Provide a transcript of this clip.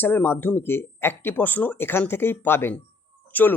সালের মাধ্যমিকে একটি প্রশ্ন এখান থেকেই পাবেন। চলুন।